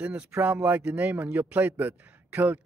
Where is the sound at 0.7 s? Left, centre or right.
Right.